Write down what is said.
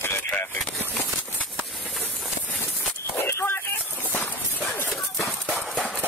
That traffic.